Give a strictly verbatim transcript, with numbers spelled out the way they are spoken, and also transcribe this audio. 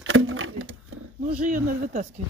Смотри. Ну, уже ее надо вытаскивать.